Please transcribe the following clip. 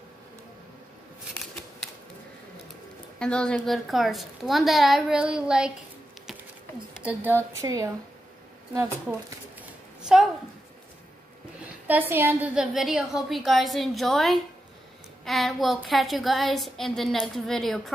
And those are good cards. The one that I really like is the Dugtrio. That's cool. So, that's the end of the video. Hope you guys enjoy. And we'll catch you guys in the next video.